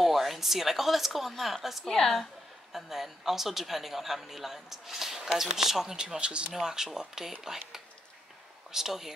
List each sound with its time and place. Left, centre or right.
0.0 s speech: centre
1.9 s a woman's voice: centre
2.7 s speech: centre
5.9 s speech: right
6.5 s speech: centre
8.7 s speech: centre